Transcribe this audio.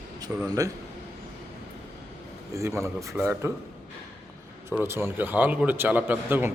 చూడండి, ఇది మనకు ఫ్లాట్ చూడవచ్చు. మనకి హాల్ కూడా చాలా పెద్దగా ఉంటుంది.